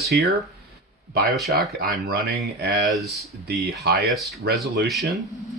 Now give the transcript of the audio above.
Here, BioShock, I'm running as the highest resolution.